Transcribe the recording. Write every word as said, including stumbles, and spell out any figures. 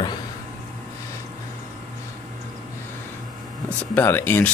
That's about an inch.